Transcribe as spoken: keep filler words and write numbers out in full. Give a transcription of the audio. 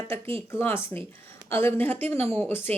Такий класний. Але в негативному сенсі.